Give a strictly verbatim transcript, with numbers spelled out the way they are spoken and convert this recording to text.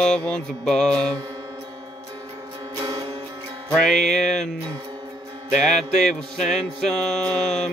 Ones above, praying that they will send some.